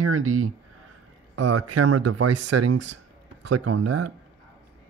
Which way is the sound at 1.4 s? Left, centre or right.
Right.